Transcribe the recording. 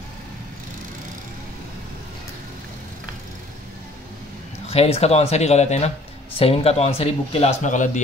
खैर इसका तो आंसर ही गलत है ना, 7 का तो आंसर ही बुक के लास्ट में गलत दिया।